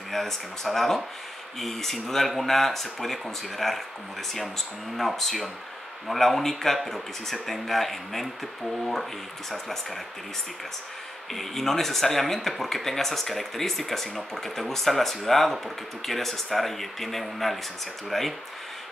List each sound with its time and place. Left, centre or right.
0.1 s speech: centre
4.9 s speech: centre
9.5 s speech: centre
11.3 s speech: centre